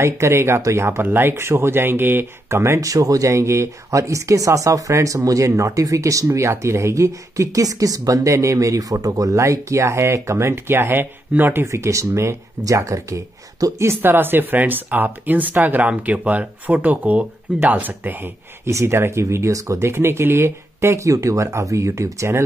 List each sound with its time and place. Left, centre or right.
0.0 s speech: right
0.6 s speech: right
1.0 s speech: right
11.6 s speech: right
13.7 s speech: right
18.7 s speech: right